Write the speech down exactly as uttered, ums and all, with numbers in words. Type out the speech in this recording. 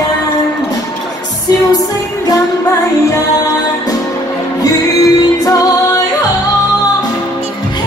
笑聲更迷人，願再可。